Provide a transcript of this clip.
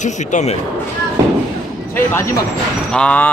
칠 수 있다며. 제일 마지막. 아.